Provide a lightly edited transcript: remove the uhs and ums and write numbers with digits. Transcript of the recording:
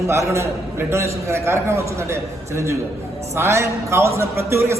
Organ blood donation అనే కార్యక్రమం వచ్చిందంటే చిరంజీవి గారు. సాయం కావాల్సిన ప్రతి ఒక్కరికి.